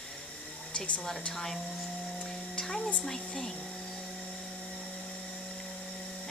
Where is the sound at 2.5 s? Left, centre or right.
Centre.